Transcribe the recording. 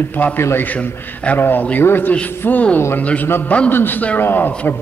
Population at all. The earth is full and there's an abundance thereof for